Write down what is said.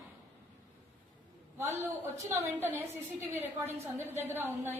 వాళ్ళు వచ్చిన వెంటనే సీసీటీవీ రికార్డింగ్స్ అందరి దగ్గర ఉన్నాయి.